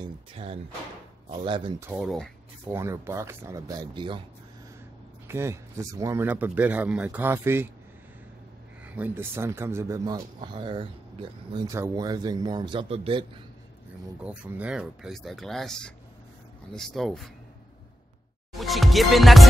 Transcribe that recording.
10, 11 total, 400 bucks, not a bad deal. Okay, just warming up a bit, having my coffee. When the sun comes a bit more higher, wait until everything warms up a bit, and we'll go from there. Replace that glass on the stove. What you giving, I